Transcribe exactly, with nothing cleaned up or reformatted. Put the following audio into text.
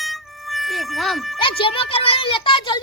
રામ એ જેમાં કરવાનું લેતા જલ્દી.